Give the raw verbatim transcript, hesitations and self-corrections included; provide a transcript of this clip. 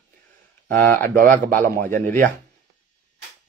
အာအတော်ကဘာလမောကြနေရ။